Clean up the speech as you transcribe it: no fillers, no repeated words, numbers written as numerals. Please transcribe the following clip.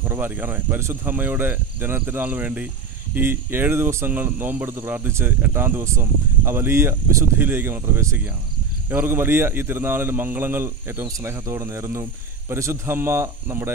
കുറവായിരിക്കും. കാരണം പരിശുദ്ധ അമ്മയുടെ ജനനത്തിരുനാളിന് വേണ്ടി ഈ 7 ദിവസങ്ങൾ നോമ്പെടുത്ത് പ്രാർത്ഥിച്ച് 8-ാം ദിവസം ആ വലിയ വിശുദ്ധിയിലേക്ക് നമ്മൾ പ്രവേശിക്കുകയാണ്. ഏവർക്കും വലിയ ഈ തിരുനാളിന് മംഗളങ്ങൾ ഏറ്റവും സ്നേഹത്തോടെ നേരുന്നു. പരിശുദ്ധ അമ്മ നമ്മുടെ